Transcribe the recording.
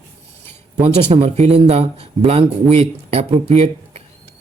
50 number, fill in the blank with appropriate.